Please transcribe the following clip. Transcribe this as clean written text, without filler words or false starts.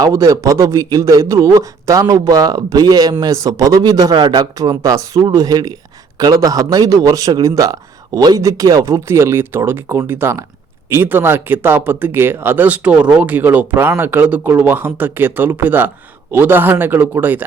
ಯಾವುದೇ ಪದವಿ ಇಲ್ಲದೆ ಇದ್ರೂ ತಾನೊಬ್ಬ BAMS ಪದವೀಧರ ಡಾಕ್ಟರ್ ಅಂತ ಸುಳ್ಳು ಹೇಳಿ ಕಳೆದ 15 ವರ್ಷಗಳಿಂದ ವೈದ್ಯಕೀಯ ವೃತ್ತಿಯಲ್ಲಿ ತೊಡಗಿಕೊಂಡಿದ್ದಾನೆ. ಈತನ ಕಿತಾಪತಿಗೆ ಅದೆಷ್ಟೋ ರೋಗಿಗಳು ಪ್ರಾಣ ಕಳೆದುಕೊಳ್ಳುವ ಹಂತಕ್ಕೆ ತಲುಪಿದ ಉದಾಹರಣೆಗಳು ಕೂಡ ಇದೆ.